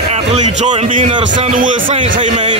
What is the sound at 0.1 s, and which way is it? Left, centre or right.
A man's voice, right.